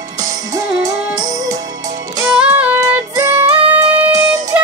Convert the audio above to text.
You're a dangerous.